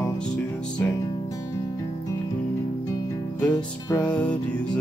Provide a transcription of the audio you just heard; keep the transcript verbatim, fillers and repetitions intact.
To sing. This bread.